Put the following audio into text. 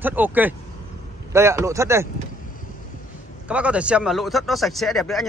Thất ok. Đây ạ, nội thất đây. Các bác có thể xem mà nội thất nó sạch sẽ đẹp đấy.